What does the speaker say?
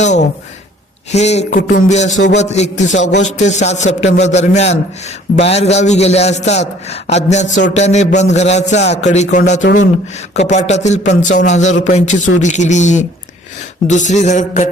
हे कुटुंबियासोबत 31 ऑगस्ट ते 7 सप्टेंबर दरम्यान बाहेरगावी गेले असतात अज्ञात चोरट्याने बंद घराचा कडीकोंडा तोडून कपाटातील 55,000 रुपयांची चोरी केली. दुसरी.